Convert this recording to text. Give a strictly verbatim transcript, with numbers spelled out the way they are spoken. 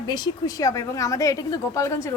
বেশি খুশি হবে। এবং আমাদের এটা কিন্তু গোপালগঞ্জের।